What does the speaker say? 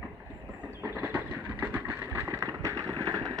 (no speech)